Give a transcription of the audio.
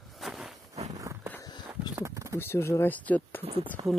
Что пусть уже растет. Тут.